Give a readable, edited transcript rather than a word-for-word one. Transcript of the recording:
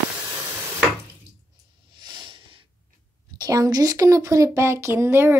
Okay, I'm just going to put it back in there.